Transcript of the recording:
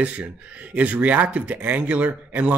Is reactive to angular and